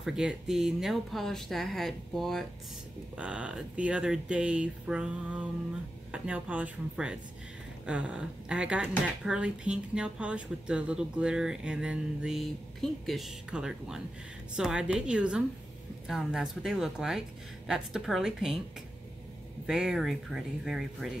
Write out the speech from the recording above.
Forget the nail polish that I had bought the other day from nail polish from Fred's. I had gotten that pearly pink nail polish with the little glitter and then the pinkish colored one. So I did use them. That's what they look like. That's the pearly pink. Very pretty, very pretty.